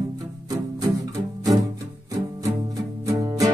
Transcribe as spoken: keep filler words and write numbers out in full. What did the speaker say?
(no speech)